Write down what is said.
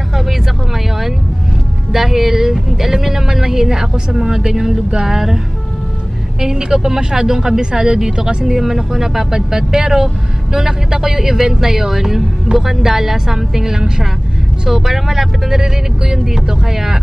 Naka-Waze ako ngayon dahil hindi, alam niyo naman mahina ako sa mga ganyang lugar. Eh, hindi ko pa masyadong kabisado dito kasi hindi naman ako napapadpad. Pero, nung nakita ko yung event na yon, Bucandala something lang siya. So, parang malapit na naririnig ko yun dito. Kaya,